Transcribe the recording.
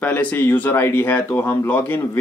पहले से user ID है तो हम लॉगिन।